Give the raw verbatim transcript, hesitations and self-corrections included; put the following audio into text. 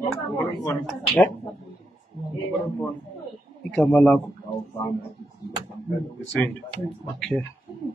Eh? Igama lakho? Sindi. Okay.